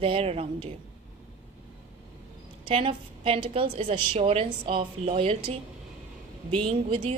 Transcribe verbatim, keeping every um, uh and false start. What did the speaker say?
There around you. Ten of Pentacles is assurance of loyalty, being with you.